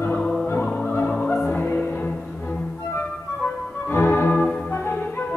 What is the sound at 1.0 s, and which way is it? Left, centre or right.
Music, centre.